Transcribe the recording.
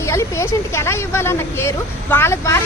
ఇవ్వాలి, పేషెంట్కి ఎలా ఇవ్వాలన్న కేరు వాళ్ళ ద్వారా.